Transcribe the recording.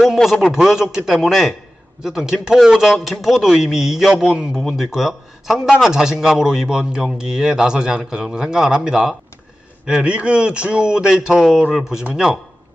좋은 모습을 보여줬기 때문에 어쨌든 김포도 이미 이겨본 부분도 있고요. 상당한 자신감으로 이번 경기에 나서지 않을까 저는 생각을 합니다. 예, 리그 주요 데이터를 보시면요.